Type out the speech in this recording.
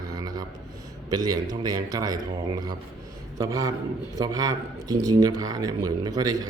นะครับ เป็นเหรียญทองแดงกระไหลทองนะครับ สภาพจริงๆนะพระเนี่ยเหมือนไม่ค่อยได้ใช้